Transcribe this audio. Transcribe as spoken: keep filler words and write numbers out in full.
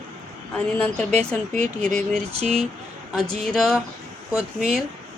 आणि नंतर बेसन पीठ, हिरवी मिरची, जिरं, कोथिंबीर.